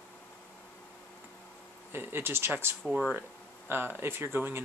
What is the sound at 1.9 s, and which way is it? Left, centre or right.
Speech, right.